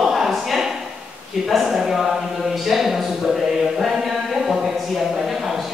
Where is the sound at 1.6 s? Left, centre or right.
Centre.